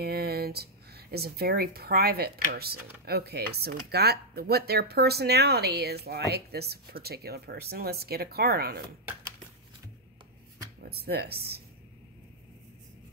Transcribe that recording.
And is a very private person. Okay, so we've got what their personality is like, this particular person. Let's get a card on them. What's this?